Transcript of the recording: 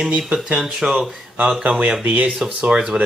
In the potential outcome, we have the Ace of Swords with